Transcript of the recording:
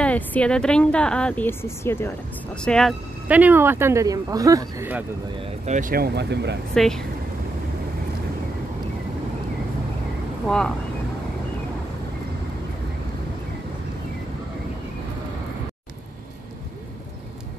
De 7:30 a 17 horas. O sea, tenemos bastante tiempo. Tenemos un rato todavía. Esta vez llegamos más temprano. Sí. Wow.